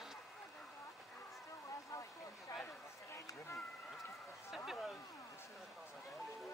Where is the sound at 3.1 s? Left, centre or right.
Left.